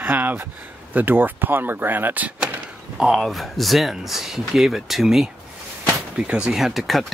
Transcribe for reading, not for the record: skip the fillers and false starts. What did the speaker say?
Have the dwarf pomegranate of Zinz. He gave it to me because he had to cut